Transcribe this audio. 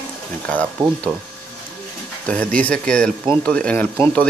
En cada punto. Entonces dice que en el punto